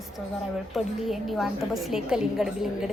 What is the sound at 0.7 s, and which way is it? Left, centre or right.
A woman's voice, centre.